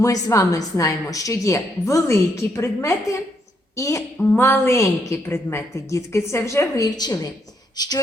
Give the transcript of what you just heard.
Ми з вами знаємо, що є великі предмети і маленькі предмети. Дітки це вже вивчили. Що